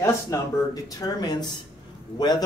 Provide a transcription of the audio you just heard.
S number determines whether